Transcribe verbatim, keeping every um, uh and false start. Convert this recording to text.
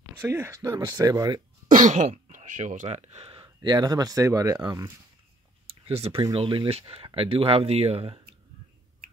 So yeah, nothing much to say about it. Shit, what was that? Yeah, nothing much to say about it. Um, just the premium Old English. I do have the uh.